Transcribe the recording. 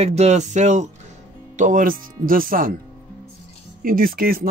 The cell towards the sun. In this case